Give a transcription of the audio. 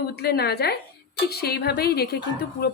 উতলে না যায়, ঠিক সেইভাবেই রেখে কিন্তু পুরো।